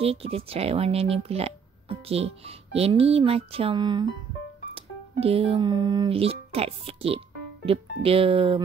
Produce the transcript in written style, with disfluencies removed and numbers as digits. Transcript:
Okay, kita try warna ni pula. Okay, yang ni macam dia likat sikit. Dia.